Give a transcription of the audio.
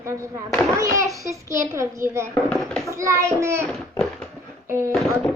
Pokażę wam moje wszystkie prawdziwe slajmy od